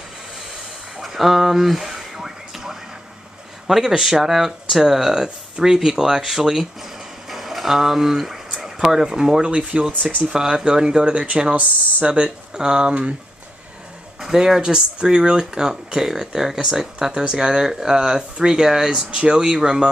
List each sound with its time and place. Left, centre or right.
1.0 s a sound: centre
3.6 s speech: centre
9.5 s speech: right
14.2 s speech: centre
19.0 s speech: right